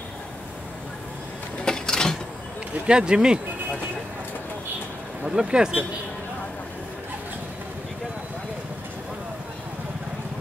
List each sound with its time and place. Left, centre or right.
1.6 s a sound: centre
2.9 s speech: centre
5.2 s speech: centre